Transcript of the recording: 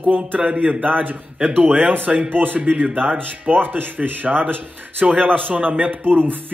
Contrariedade é doença, impossibilidades, portas fechadas, seu relacionamento por um